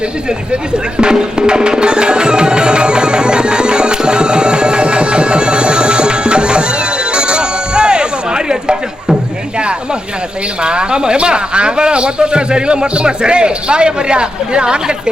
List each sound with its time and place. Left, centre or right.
1.0 s music: right
10.6 s a man's voice: right